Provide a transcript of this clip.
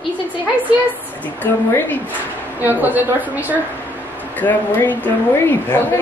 Ethan, say hi, sis. Good morning. You want to close the door for me, sir? Good morning, good morning.